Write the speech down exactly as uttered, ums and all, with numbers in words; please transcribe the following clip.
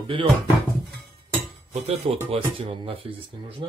Берем вот эту вот пластину, нафиг здесь не нужна.